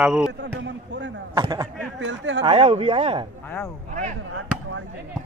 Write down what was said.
बाबू। इतना बेमनखोर है ना, वो पेलते हर आया, वो भी आया। आया हूँ।